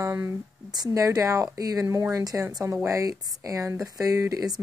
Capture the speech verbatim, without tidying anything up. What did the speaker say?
Um, it's no doubt even more intense on the weights, and the food is